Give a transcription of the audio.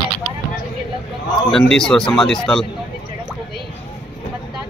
नंदीश्वर समाधि स्थल।